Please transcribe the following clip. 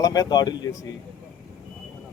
మీద దాడులు చేసి.